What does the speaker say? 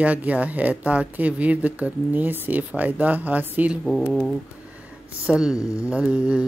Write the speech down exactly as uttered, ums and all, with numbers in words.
गया है ताकि विर्द करने से फ़ायदा हासिल हो। सल्लल्लाहु।